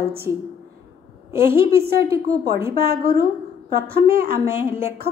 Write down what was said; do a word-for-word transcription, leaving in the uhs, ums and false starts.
ଏହି ବିଷୟଟିକୁ ପଢ଼ିବା ଆଗରୁ ପ୍ରଥମେ ଆମେ ଲେଖକ।